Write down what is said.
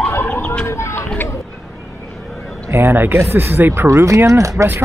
And I guess this is a Peruvian restaurant.